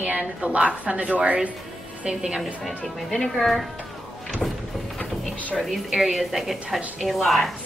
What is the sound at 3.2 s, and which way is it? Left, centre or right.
Speech, centre.